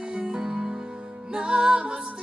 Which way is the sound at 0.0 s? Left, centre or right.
Right.